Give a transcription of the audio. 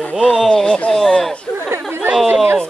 O.